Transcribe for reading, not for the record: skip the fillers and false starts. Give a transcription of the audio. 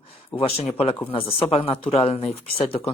Uwłaszczenie Polaków na zasobach naturalnych, wpisać do